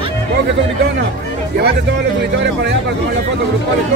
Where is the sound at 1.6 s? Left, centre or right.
Right.